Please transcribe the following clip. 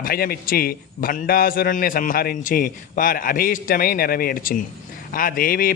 అభయమిచ్చి భండాసురుణ్ణి సంహరించి వారి అభీష్టమై నెరవేర్చింది. ఆ దేవి.